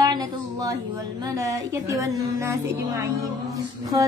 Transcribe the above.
لعنة الله والملائكة والناس أجمعين.